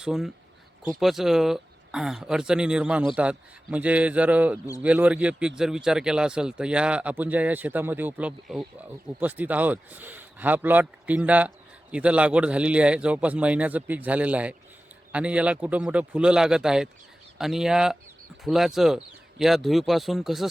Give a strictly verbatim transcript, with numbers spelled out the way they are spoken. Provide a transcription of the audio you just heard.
असून खूपच अ, अडचणी निर्माण होतात. म्हणजे जर वेलवर्गीय पीक जर विचार केला असेल तर या आपण ज्या या शेतामध्ये उपलब्ध उ- उपस्थित आहोत, हा प्लॉट टिंडा इथं लागवड झालेली आहे. जवळपास महिन्याचं पीक झालेलं आहे आणि याला कुठं मोठं फुलं लागत आहेत आणि या फुलाचं या धुळीपासून कसं.